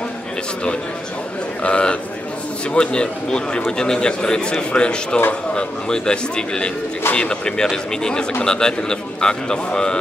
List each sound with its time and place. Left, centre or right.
1.6 s a man's voice: left